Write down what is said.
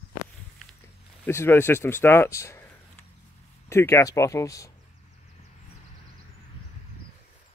This is where the system starts. Two gas bottles.